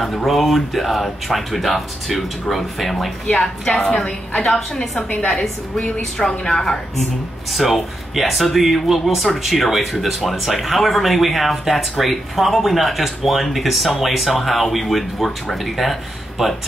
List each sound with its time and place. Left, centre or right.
0.0 s speech: centre
3.3 s a woman's voice: centre
5.8 s a woman's voice: left
6.5 s a woman's voice: centre
7.5 s speech: centre